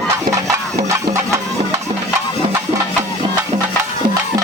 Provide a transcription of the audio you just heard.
(no speech)